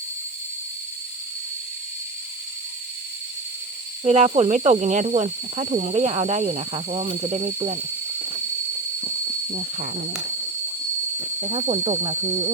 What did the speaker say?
เวลาฝนไม่ตกอย่างเงี้ยทุกคนผ้าถุงมันก็ยังเอาได้อยู่นะคะ เพราะว่ามันจะได้ไม่เปื้อน เนี่ยขามันเนี่ย แต่ถ้าฝนตกนะคือ